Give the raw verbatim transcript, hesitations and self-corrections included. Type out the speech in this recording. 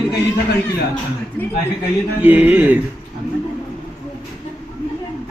കൈയിട്ടാ കഴിക്കില്ല. കൈയിട്ടാ. ഏ.